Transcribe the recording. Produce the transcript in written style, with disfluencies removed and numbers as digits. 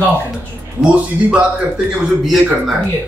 गांव के बच्चों वो सीधी बात करते हैं कि मुझे बीए करना है।